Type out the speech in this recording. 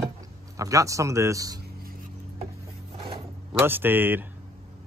I've got some of this Rust Aid.